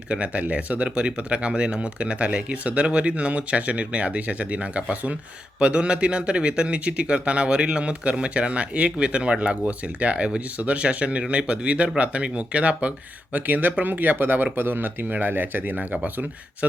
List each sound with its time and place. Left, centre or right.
0.1 s speech: right